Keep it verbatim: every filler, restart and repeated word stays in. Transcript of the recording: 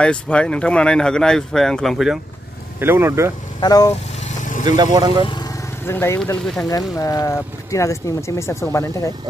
आयुष भाइ, नोंथांमोना नायनो हागोन, आयुष भाइ आंखौ लांफैदों। हेलौ होनहरदो। हेलौ। जों दा बहा थांगोन? जों दायो उदालगुरि थांगोन, फिफ्टिन आगष्टनि मोनसे मेसाप सं बानायनो थाखाय।